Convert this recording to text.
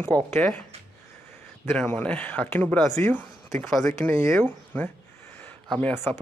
Qualquer drama, né? Aqui no Brasil tem que fazer que nem eu, né? Ameaçar.